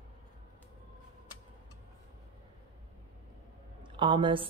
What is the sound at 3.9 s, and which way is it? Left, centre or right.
Speech, centre.